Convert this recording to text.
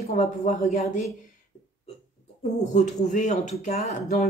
Qu'on va pouvoir regarder ou retrouver en tout cas dans